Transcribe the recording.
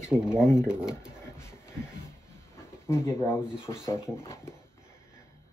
Makes me wonder. Let me get Rousey for a second.